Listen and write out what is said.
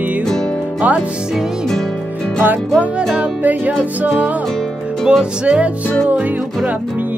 Assim, agora veja só, você sorriu pra mim.